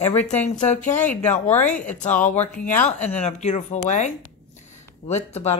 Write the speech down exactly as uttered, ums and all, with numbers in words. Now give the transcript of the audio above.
Everything's okay. Don't worry. It's all working out and in a beautiful way with the butterfly.